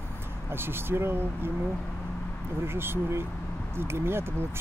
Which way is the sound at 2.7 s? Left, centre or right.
Right.